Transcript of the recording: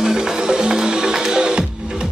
(no speech)